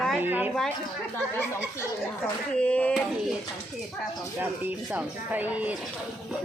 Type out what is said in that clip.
ฟังไว้ 2 ขีด 2 ขีด 2 ขีดค่ะ 2 ปี๊บ 2 ขีด